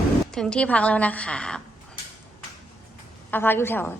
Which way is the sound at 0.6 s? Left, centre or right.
Left.